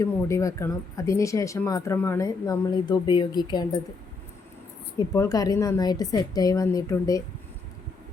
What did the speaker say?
മൂടി വെക്കണം. അതിന് ശേഷം മാത്രമാണ് നമ്മൾ ഇത് ഉപയോഗിക്കേണ്ടത്. ഇപ്പോൾ കറി നന്നായിട്ട് സെറ്റായി വന്നിട്ടുണ്ട്.